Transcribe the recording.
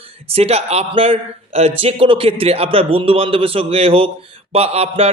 সেটা আপনার যে কোনো ক্ষেত্রে, আপনার বন্ধুবান্ধবের সঙ্গে হোক বা আপনার।